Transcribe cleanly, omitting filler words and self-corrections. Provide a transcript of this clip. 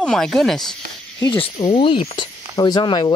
Oh my goodness. He just leaped. Oh, he's on my